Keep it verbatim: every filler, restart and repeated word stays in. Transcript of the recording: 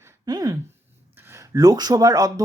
হুম লোকসভার অধ্যক্ষ।